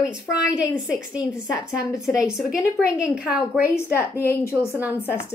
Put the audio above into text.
It's Friday the 16th of September today, so we're going to bring in Kyle Grey's deck, the Angels and Ancestors.